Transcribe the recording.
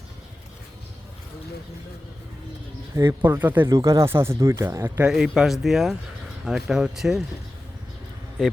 এই প্লটটাতে ঢোকার রাস্তা আছে দুইটা, একটা এই পাশ দিয়া আর একটা হচ্ছে এই।